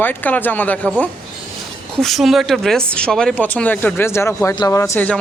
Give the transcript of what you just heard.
White colour জামা দেখাবো, খুব সুন্দর একটা ড্রেস, সবারই পছন্দের একটা ড্রেস। যারা হোয়াইট লাভার আছে এই জামা।